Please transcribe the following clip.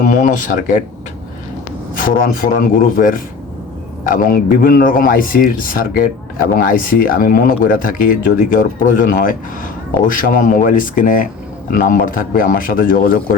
মনো circuit 4141 গ্রুপের এবং বিভিন্ন রকম আইসির সার্কিট এবং আইসি আমি মনে করে থাকি। যদি কেউ প্রয়োজন হয় অবশ্যই আমার মোবাইল স্ক্রিনে নাম্বার থাকবে, আমার সাথে যোগাযোগ করে।